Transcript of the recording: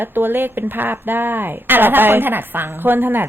ตัวเลขเป็นภาพได้ อ่ะแล้วถ้า ต่อไป คนถนัดฟัง คนถนัด